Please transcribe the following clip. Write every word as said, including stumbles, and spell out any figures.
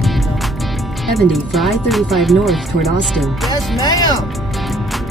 seventy for I thirty-five north toward Austin. Yes, ma'am.